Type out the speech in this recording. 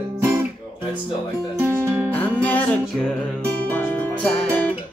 It's still like that. I met a girl one time.